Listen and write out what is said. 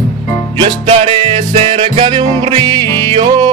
Yo estaré cerca de un río.